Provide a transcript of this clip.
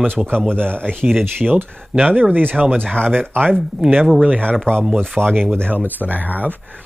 Helmets will come with a heated shield. Neither of these helmets have it. I've never really had a problem with fogging with the helmets that I have.